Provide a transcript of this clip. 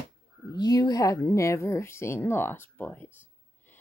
You have never seen Lost Boys.